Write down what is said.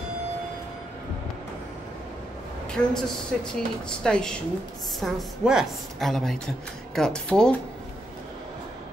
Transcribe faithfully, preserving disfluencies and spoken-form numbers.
Kansas City Station Southwest elevator. Go up to four.